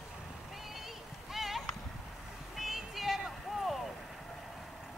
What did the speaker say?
BF medium wall.